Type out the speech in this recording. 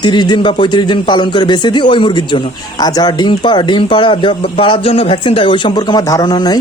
30 দিন বা 35 দিন পালন করে বেঁচে দিই ওই মুরগির জন্য। আর যারা ডিম পাড়ার জন্য ভ্যাকসিন দেয় ওই সম্পর্কে আমার ধারণা নাই।